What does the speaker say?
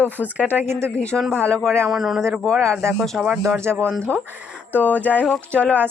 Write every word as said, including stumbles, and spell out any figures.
ফুচকাটা কিন্তু ভীষণ ভালো করে আমার ননদের বর। আর দেখো সবার দরজা বন্ধ। তো যাই হোক, চলো।